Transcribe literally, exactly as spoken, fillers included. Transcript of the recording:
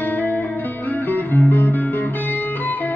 (no speech)